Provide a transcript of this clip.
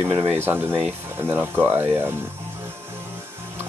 Millimeters underneath, and then I've got a